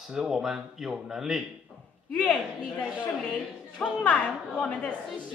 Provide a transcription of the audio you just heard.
使我们有能力。愿你的圣灵充满我们的思。